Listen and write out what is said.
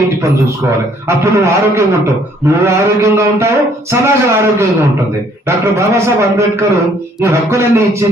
ఇంటి పని చూసుకోవాలి. అప్పుడు నువ్వు ఆరోగ్యంగా ఉంటావు, నువ్వు ఆరోగ్యంగా ఉంటావు, సమాజం ఆరోగ్యంగా ఉంటుంది. డాక్టర్ బాబాసాహెబ్ అంబేద్కర్ ఈ హక్కులన్నీ ఇచ్చి.